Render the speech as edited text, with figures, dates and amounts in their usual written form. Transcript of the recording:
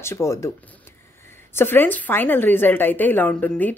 మర్చిపోవద్దు. So friends, final result అయితే ఇలా ఉంటుంది.